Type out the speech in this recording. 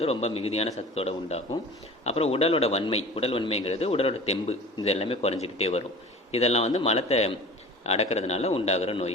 ரொம்ப மிகுதியான சத்தத்தோட உண்டாகும். அப்புறம் உடலோட வன்மை, உடல் வன்மைங்கிறது உடலோட தெம்பு, இது எல்லாமே குறைஞ்சிக்கிட்டே வரும். இதெல்லாம் வந்து மலத்தை அடக்கிறதுனால உண்டாகிற நோய்.